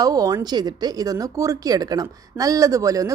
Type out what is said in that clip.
Stove on ചെയ്തിട്ട് ഇതൊന്ന് കുറുക്കിയെടുക്കണം. നല്ലതുപോലെ ഒന്ന്.